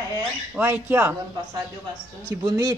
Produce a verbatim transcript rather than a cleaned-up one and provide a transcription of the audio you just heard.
É. Olha aqui, ó. O ano passado deu bastante. Que bonito.